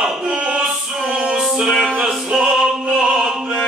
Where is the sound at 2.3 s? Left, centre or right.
Centre.